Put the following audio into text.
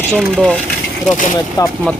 প্রচণ্ড রকমের তাপমাত্রা।